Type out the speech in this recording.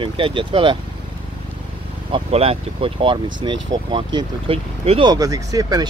Egyet vele, akkor látjuk, hogy 34 fok van kint, úgyhogy ő dolgozik szépen, és